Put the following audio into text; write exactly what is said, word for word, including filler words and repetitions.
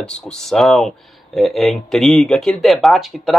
Discussão, é, é, intriga, aquele debate que traz.